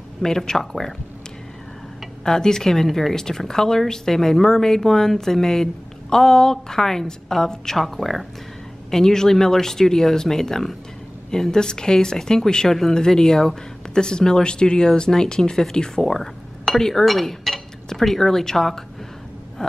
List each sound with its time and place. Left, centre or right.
0.2 s speech: centre
2.2 s speech: centre
8.9 s speech: centre
19.6 s a sound: centre